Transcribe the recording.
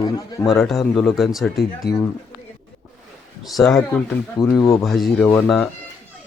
Maratha आंदोलकांसाठी 6 quintal पुरी व भाजी रवाना.